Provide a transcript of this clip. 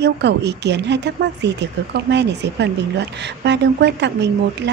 Yêu cầu ý kiến hay thắc mắc gì thì cứ comment ở dưới phần bình luận và đừng quên tặng mình một like.